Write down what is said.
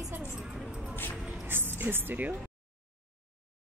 His studio?